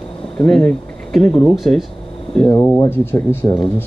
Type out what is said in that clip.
Can they good hooks, these? Yeah, well, wait till you check this out. I'll just